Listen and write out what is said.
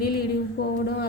ఇరిగిపోవడం.